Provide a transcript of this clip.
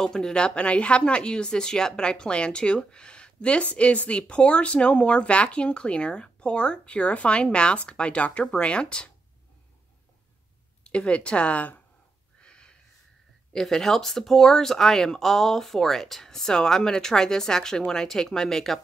Opened it up, and I have not used this yet, but I plan to. This is the Pores No More Vacuum Cleaner Pore Purifying Mask by Dr. Brandt. If it helps the pores, I am all for it. So I'm going to try this actually when I take my makeup